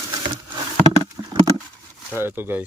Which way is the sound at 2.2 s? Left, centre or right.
Centre.